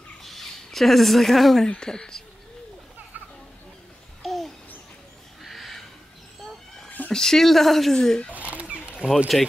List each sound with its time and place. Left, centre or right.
0.2 s speech: centre
1.7 s speech: centre
4.2 s babbling: centre
5.4 s a sound: centre
7.1 s speech: centre
8.3 s rodents: right
9.3 s speech: centre